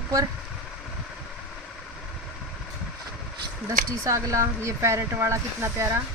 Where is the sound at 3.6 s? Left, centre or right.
Right.